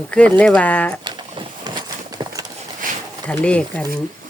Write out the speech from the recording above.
ขึ้นเลยว่า ถ้าเลขกัน